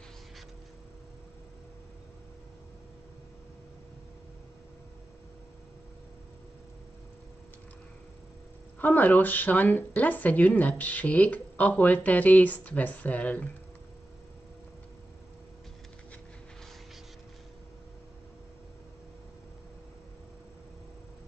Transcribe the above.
Hamarosan lesz egy ünnepség, ahol te részt veszel.